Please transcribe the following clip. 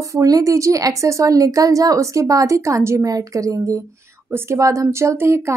फूलने दीजिए, excess oil निकल जाए उसके बाद ही कांजी में ऐड करेंगे। उसके बाद हम चलते हैं।